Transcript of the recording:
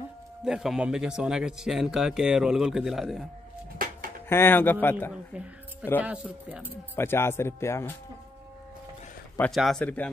देखो मम्मी के सोना के चैन कह के रोल गोल के दिला दे हैं, हमका पता। 50 रुपया में। 50 रुपया में, 50 रुपया।